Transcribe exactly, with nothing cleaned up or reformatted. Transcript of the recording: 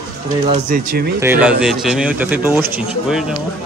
trei la zece mii. trei la zece mii, uite, asta e douăzeci și cinci. Băi, mă.